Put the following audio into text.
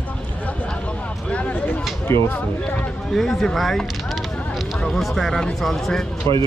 কি অবস্থা? এই যে ভাই অবস্থা এরামই চলছে। কয়জন?